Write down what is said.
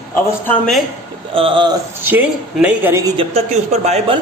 अवस्था में चेंज नहीं करेगी जब तक कि उस पर बाह्य बल।